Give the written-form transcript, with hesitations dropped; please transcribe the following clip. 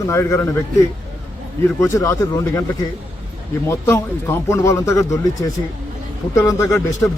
నాయుడు గారు అనే వ్యక్తి వీడికి వచ్చి రాత్రి 2 గంటలకి ఈ మొత్తం ఈ కాంపౌండ్ వాళ్ళంతా కూడా దొల్లిచ్చేసి పుట్టలంతా కూడా డిస్టర్బ్.